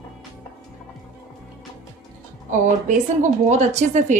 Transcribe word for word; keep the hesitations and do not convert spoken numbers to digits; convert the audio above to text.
और बेसन को बहुत अच्छे से फेंट।